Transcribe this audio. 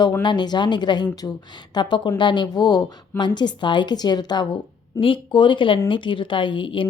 ఉన్న నిజాన్ని గ్రహించు. తప్పకుండా నువ్వు మంచి స్థాయికి చేరుతావు. నీ కోరికలన్నీ తీరుతాయి.